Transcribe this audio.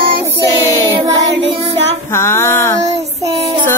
से वर्षा। हाँ।